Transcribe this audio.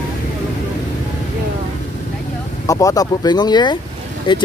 Apa ta Bu bingung ye?